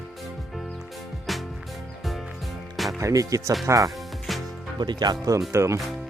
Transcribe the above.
หากใครมีจิตศรัทธา บริจาคเพิ่มเติม